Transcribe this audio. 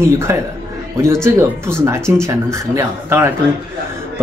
愉快的。我觉得这个不是拿金钱能衡量的，当然跟。